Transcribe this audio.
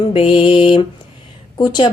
ಕುಚ.